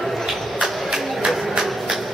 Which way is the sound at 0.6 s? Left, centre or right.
Centre.